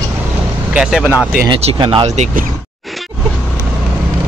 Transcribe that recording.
कैसे बनाते हैं चिकन आज देखते।